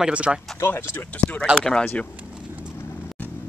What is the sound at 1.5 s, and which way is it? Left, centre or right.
Speech, centre.